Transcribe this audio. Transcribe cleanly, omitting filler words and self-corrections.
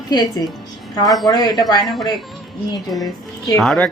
খেয়েছে, খাওয়ার পরেও এটা বায়না করে নিয়ে চলে এসেছে। আরও।